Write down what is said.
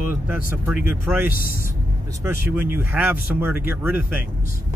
That's a pretty good price, especially when you have somewhere to get rid of things.